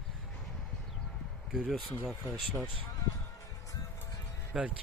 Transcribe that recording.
Görüyorsunuz arkadaşlar. Belki.